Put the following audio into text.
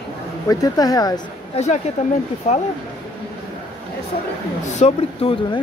R$ 80. É jaqueta mesmo que fala? É sobretudo. Sobretudo, né?